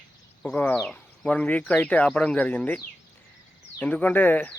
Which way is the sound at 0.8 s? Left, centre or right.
Left.